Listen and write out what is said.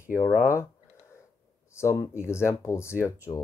Here are some examples였죠.